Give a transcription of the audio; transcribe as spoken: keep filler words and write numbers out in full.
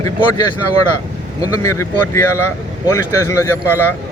Report చేసినా కూడా ముందు మీరు రిపోర్ట్ చేయాలా, పోలీస్ స్టేషన్లో చెప్పాలా.